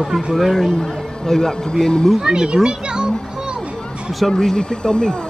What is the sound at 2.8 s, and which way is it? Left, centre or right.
Music, centre.